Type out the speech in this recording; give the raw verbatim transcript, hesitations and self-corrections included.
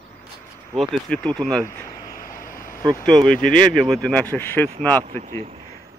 Вот и цветут у нас фруктовые деревья, вот и наши шестнадцати.